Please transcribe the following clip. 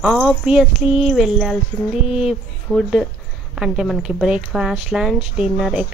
Obviously వెళ్ళాల్సింది food అంటే మనకి breakfast, lunch, dinner.